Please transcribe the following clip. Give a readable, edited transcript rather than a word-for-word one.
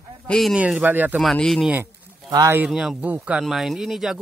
Ini coba lihat teman, ini airnya bukan main. Ini jagung.